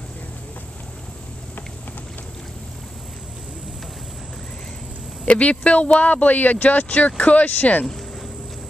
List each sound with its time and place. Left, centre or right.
5.2 s speech: left
5.9 s speech: left